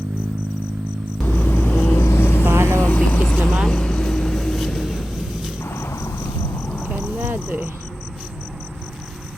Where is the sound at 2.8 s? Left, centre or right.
Left.